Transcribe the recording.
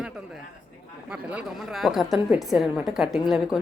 ఒక అతను పెట్టేశారనమాట. కటింగ్లు అవి.